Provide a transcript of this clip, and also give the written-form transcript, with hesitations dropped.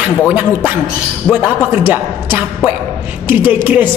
Pokoknya ngutang. Buat apa kerja? Capek. Kerja keras.